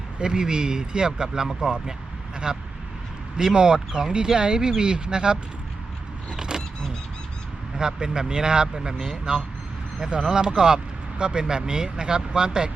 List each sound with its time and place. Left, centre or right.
0.2 s speech: centre
2.5 s speech: right
6.3 s vehicle: centre
7.8 s speech: centre